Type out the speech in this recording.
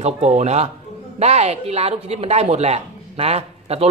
เขาโกนะได้กีฬาทุกชนิดมันได้หมดแหละนะแต่ตัว